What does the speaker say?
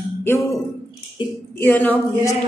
Yung, you know,